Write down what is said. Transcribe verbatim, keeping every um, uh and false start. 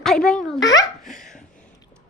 Ay, ben kaldım.